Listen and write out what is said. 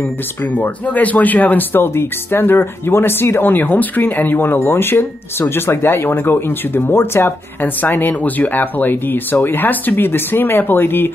The Springboard. Now guys, once you have installed the Xtender, you want to see it on your home screen and you want to launch it. So just like that, you want to go into the More tab and sign in with your Apple ID. So it has to be the same Apple ID.